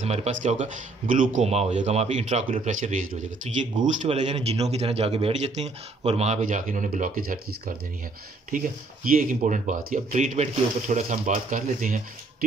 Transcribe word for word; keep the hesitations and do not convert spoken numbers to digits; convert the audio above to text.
हमारे पास क्या होगा, ग्लूकोमा हो जाएगा, वहाँ पे intraocular pressure raised हो जाएगा। तो ये गूस्ट वाले जो है ना जिन्नों की तरह जाके बैठ जाते हैं और वहाँ पे जाके इन्होंने ब्लॉकेज हर चीज़ कर देनी है, ठीक है। ये एक इंपॉर्टेंट बात थी। अब ट्रीटमेंट के ऊपर थोड़ा सा हम बात कर लेते हैं।